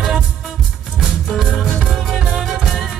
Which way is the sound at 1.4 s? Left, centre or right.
Centre.